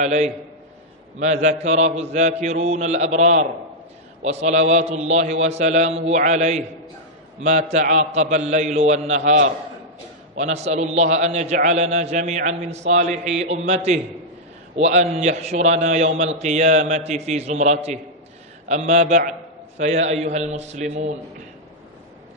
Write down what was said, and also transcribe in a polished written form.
عليه ما ذكره الذاكرون الأبرار، وصلوات الله وسلامه عليه ما تعاقب الليل والنهار. ونسأل الله أن يجعلنا جميعا من صالح أمته، وأن يحشرنا يوم القيامة في زمرته. أما بعد، فيا أيها المسلمون.